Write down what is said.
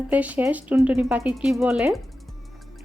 শেষ টুনটুনি পাখি কি বলে।